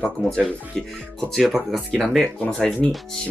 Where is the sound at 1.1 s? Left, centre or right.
Centre.